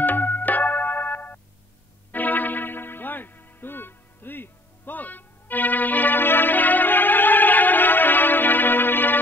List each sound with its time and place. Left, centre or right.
0.0 s keyboard: left
2.1 s music: left